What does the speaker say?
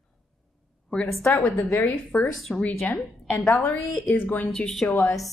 We're going to start with the very first region, and Valerie is going to show us